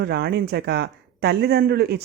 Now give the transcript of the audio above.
రాణించక తల్లిదండ్రులు.